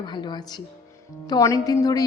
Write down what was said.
ভালো আছি। তো অনেক দিন ধরে।